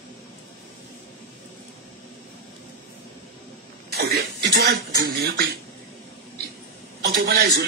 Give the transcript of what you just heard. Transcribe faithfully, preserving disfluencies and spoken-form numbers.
Kò dé ìtú àdùn mí pé Auto Bola is only.